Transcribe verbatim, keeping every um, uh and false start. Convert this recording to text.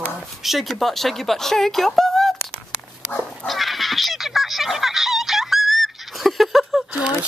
Shake your butt, shake your butt, shake your butt! Shake your butt, shake your butt, shake your butt! Do you want